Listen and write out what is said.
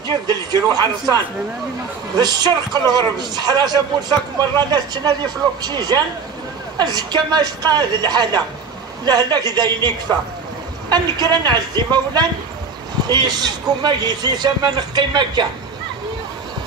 Teǧǧiḍ-d leǧruḥ rṣan. D ccerq, lɣerb, ṣṣeḥra, tamurt akk merra la tettnadi f l'oxygène. Azekka ma tqeɛɛed lḥala, lehlak dayen ikfa. Ad nekker ad nɛezz imawlan, yessefk uma gi tiyita ma neqqim akka.